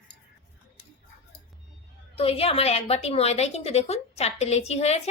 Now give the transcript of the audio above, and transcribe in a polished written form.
তো এই যে আমার এক বাটি ময়দায় কিন্তু দেখুন 4টে লেচি হয়েছে।